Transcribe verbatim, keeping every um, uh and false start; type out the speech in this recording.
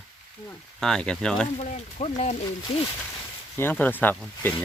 ห่วย หายกันพี่น้องเอ้ย บ่แล่นคนแล่นเองสิ ยังโทรศัพท์มันเป็น